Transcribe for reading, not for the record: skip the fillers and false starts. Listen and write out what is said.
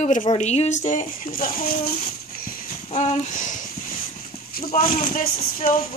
But I've already used it. It's at home. The bottom of this is filled